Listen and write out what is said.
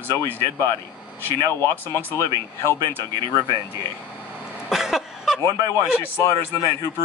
Zoe's dead body. She now walks amongst the living, hell-bent on getting revenge. One by one, she slaughters the men who